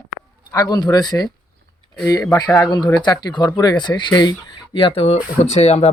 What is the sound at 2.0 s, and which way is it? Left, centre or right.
Speech, left.